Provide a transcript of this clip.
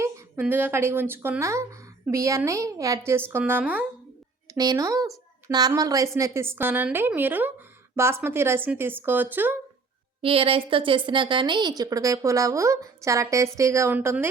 ముందుగా కడిగి ఉంచుకున్న బియ్యాన్ని యాడ్ చేసుకుందాము. నేను నార్మల్ రైస్నే తీసుకున్నానండి, మీరు బాస్మతి రైస్ని తీసుకోవచ్చు. ఏ రైస్తో చేసినా కానీ ఈ చిక్కుడుకాయ పులావు చాలా టేస్టీగా ఉంటుంది.